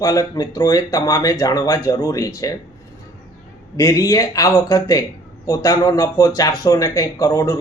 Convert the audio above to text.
પાલક મિત્રોએ તમામે જાણવા જરૂરી છે. ડેરીએ આ વખતે પોતાનો નફો 400 ને કંઈક કરોડ.